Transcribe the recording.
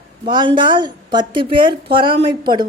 வாழ்ந்தால் 10 பேர் பொறாமைப்படுவார்.